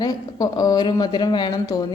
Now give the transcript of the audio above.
ഒരു മധുരം വേണം തോന്നി.